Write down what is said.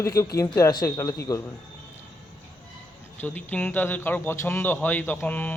যদি কেউ কিনতে আসে তাহলে কী করবেন? যদি কিনতে আসে, কারো পছন্দ হয় তখন।